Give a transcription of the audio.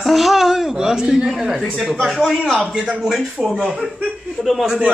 Ah, eu gosto, hein? Tem que ser pro cachorrinho lá, porque ele tá morrendo de fome, ó. Cadê o mascote?